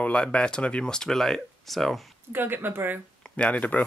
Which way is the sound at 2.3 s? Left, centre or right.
Right.